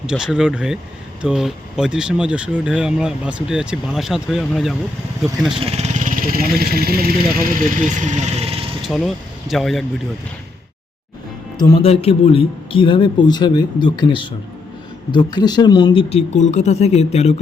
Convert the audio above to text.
Jessore road হয়ে। তো 35 নম্বর Jessore road হয়ে আমরা বাস উঠে যাচ্ছি, বারাসাত হয়ে আমরা যাব দক্ষিণেশ্বর। তো তোমাদেরকে সম্পূর্ণ ভিডিও দেখাবো, দেখবে স্কিপ না করে। তো চলো যাওয়া যাক ভিডিওতে। তোমাদেরকে বলি কিভাবে পৌঁছাবে দক্ষিণেশ্বর। দক্ষিণেশ্বর মন্দিরটি কলকাতা থেকে 13।